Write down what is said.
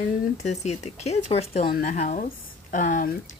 To see if the kids were still in the house.